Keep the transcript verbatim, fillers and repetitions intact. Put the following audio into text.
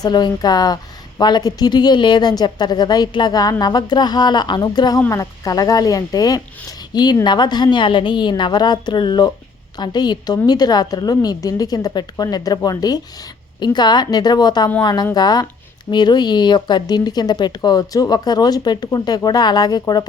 అసలు ఇంకా వాళ్ళకి తిరిగే లేదని చెప్తారు కదా. ఇట్లాగా నవగ్రహాల అనుగ్రహం మనకు కలగాలి అంటే ఈ నవధాన్యాలని ఈ నవరాత్రుల్లో, అంటే ఈ తొమ్మిది రాత్రులు మీ దిండు కింద పెట్టుకొని నిద్రపోండి. ఇంకా నిద్రపోతాము అనంగా మీరు ఈ యొక్క దిండు కింద పెట్టుకోవచ్చు. ఒక రోజు పెట్టుకుంటే కూడా అలాగే కూడా.